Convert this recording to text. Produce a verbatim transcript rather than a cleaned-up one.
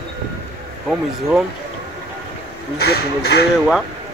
Home is home. Tuze tunezerewa.